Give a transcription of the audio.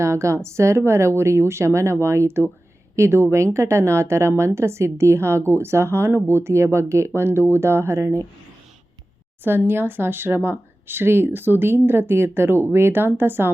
ಆಗ ಸರ್ವರ ಉರಿಯೂ ಶಮನವಾಯಿತು. ಇದು ವೆಂಕಟನಾಥರ ಮಂತ್ರಸಿದ್ಧಿ ಹಾಗೂ ಸಹಾನುಭೂತಿಯ ಬಗ್ಗೆ ಒಂದು ಉದಾಹರಣೆ. ಸನ್ಯಾಸಾಶ್ರಮ. ಶ್ರೀ ಸುಧೀಂದ್ರ ತೀರ್ಥರು ವೇದಾಂತ.